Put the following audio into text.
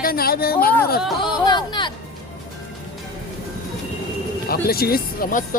काय न्याय मागणार आहात का? हो, मागणार. आपल्याशी समाज.